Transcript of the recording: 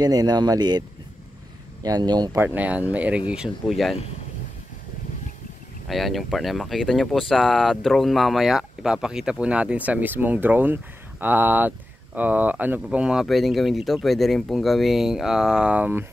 Yan eh, na maliit. Yan yung part na yan, may irrigation po dyan. Ayan yung part na yan. Makikita nyo po sa drone mamaya. Ipapakita po natin sa mismong drone. At ano pa pong mga pwedeng gawin dito? Pwede rin pong gawing